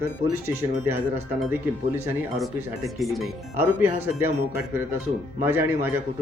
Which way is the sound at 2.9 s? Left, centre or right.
Centre.